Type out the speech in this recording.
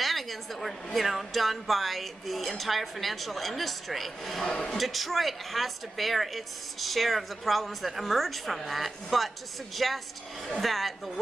Shenanigans that were, done by the entire financial industry. Detroit has to bear its share of the problems that emerge from that, but to suggest that the